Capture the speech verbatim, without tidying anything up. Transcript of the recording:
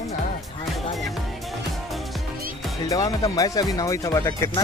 ना। हाँ बता दें। फील्डवा में तो मैच अभी ना हुई था, बता कितना।